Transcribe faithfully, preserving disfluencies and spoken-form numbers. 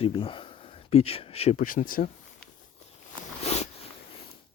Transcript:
Потрібно. Піч ще почнеться.